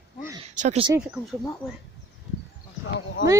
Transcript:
So I can see if it comes from that way.